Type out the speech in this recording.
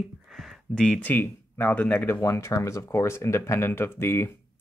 dt. Now the negative 1 term is of course independent of the